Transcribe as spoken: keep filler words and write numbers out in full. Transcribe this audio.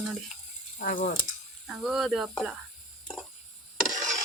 ನೋಡಿ. ಆಗೋದು. ಆಗೋದು ಹಪ್ಪಳ.